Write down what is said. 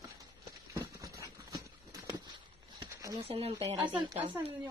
Ano saan ang pera dito? Asan yung